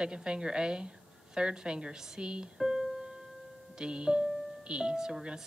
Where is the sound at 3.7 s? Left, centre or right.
Right.